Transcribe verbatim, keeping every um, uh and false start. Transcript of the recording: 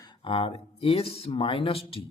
R S minus T.